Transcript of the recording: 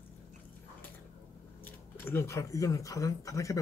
이거는 간장케밥.